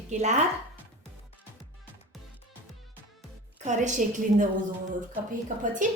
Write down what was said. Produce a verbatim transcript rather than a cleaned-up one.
Kare şeklinde olur. Kapıyı kapatayım.